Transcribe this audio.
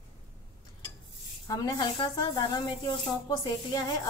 हमने हल्का सा दाना मेथी और सौंफ को सेक लिया है।